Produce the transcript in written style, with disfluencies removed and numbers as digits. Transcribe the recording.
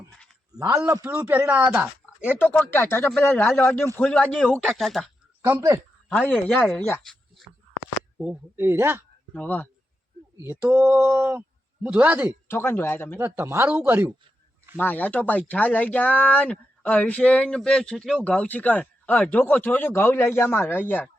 લાલ ને પીળું પહેરીને આયા હતા. એ તો કોક કહેતા હતા, પેલા લાલ વાજી ફૂલ વાજી એવું કહેતા હતા. કમ્પ્લીટ. હા, એ યા એ યા. ઓહ, એ રહ્યા. હવે. એ તો હું જોયા હતી. છોકન જોયા તમે? એટલે તમારું શું કર્યું? મારા તો પૈસા લઈ ગયા ને અરશે ને બે કેટલું ઘઉં શીખર અડધો કોથળો તો ઘઉં લઈ ગયા મારા યાર.